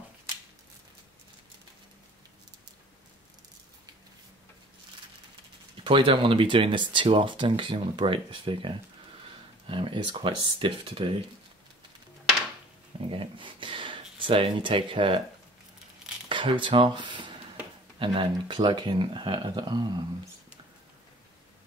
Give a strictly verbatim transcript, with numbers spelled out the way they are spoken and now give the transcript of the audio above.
You probably don't want to be doing this too often because you don't want to break the figure. Um, it is quite stiff to do. There you go. So then you take her coat off and then plug in her other arms.